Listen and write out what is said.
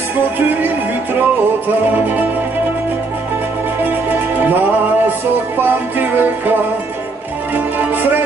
Smo ti vitrota, nas od pamti veka.